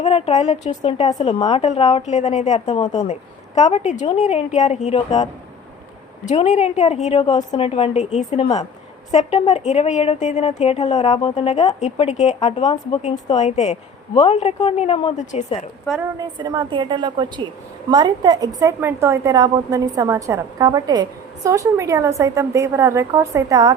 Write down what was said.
దేవర trailer చూస్తుంటే అసలు మాటలు రావట్లేదనేది అర్థమవుతుంది. కాబట్టి జూనియర్ ఎన్టీఆర్ హీరోగా వస్తున్నటువంటి ఈ సినిమా సెప్టెంబర్ 27వ తేదీన థియేటర్లో రాబోతుండగా ఇప్పటికే అడ్వాన్స్ బుకింగ్స్తో అయితే వరల్డ్ రికార్డ్ని నమోదు చేశారు. త్వరలోనే సినిమా థియేటర్లోకి వచ్చి మరింత ఎగ్జైట్మెంట్తో అయితే రాబోతుందని సమాచారం. కాబట్టి సోషల్ మీడియాలో సైతం దేవర రికార్డ్స్ అయితే.